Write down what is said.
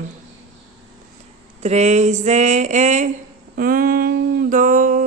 3 e 1, 2.